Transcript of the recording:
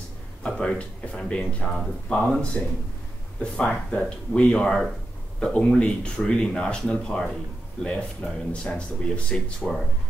About, if I'm being candid, balancing the fact that we are the only truly national party left now, in the sense that we have seats where